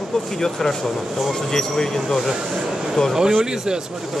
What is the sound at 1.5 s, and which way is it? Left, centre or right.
Speech, centre.